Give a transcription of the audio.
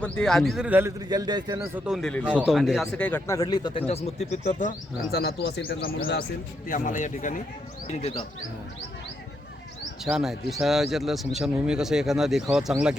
पण ते आधी जरी झाले तरी जलद त्यांना स्वतःहून दिलेली आहे. आणि स्वतःहून द्यायचे. असं काही घटना घडली तर त्यांच्या स्मृतीप्रित्यर्थ त्यांचा नातू असेल, त्यांचा मुलगा असेल, ते आम्हाला या ठिकाणी देतात. छान आहे. दिसायच्यातलं स्मशानभूमी कसं एखादा देखावा चांगला.